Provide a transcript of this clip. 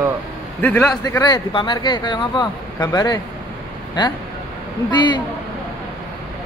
Ndi delok stikere dipamerke kaya ngapa gambare? Hah? Endi?